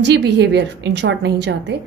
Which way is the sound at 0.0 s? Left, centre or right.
Right.